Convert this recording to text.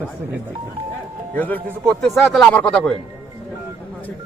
কেউ যদি কিছু করতে চায় তাহলে আমার কথা কইেন।